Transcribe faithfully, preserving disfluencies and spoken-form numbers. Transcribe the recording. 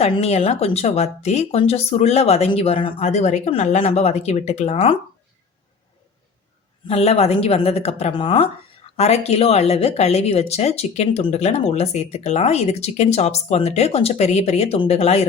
தண்ணியெல்லாம் கொஞ்சம் வற்றி கொஞ்சம் சுருள வதங்கி வரணும். அது வரைக்கும் நல்லா நம்ம வதக்கி விட்டுக்கலாம். நல்லா வதங்கி வந்ததுக்கப்புறமா அரை கிலோ அளவு கழுவி வச்ச சிக்கன் துண்டுகளை நம்ம உள்ளே சேர்த்துக்கலாம். இதுக்கு சிக்கன் சாப்ஸ்க்கு வந்துட்டு கொஞ்சம் பெரிய பெரிய துண்டுகளாக.